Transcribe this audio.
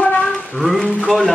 Rucola.